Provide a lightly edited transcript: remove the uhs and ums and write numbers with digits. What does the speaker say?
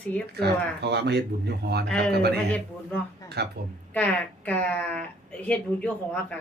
10 ครับ ตัว เพราะว่ามาเฮ็ดบุญอยู่หอนะครับ เออ ก็บ่แน่ มาเฮ็ดบุญเนาะ ครับผม ก็เฮ็ดบุญอยู่หอก็